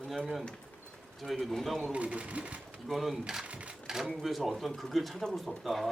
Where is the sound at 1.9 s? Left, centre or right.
Right.